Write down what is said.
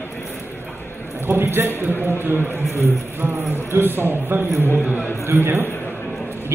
Tropic Jet compte plus de 220 000 euros de gains.